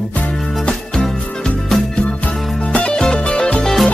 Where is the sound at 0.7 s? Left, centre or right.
Left.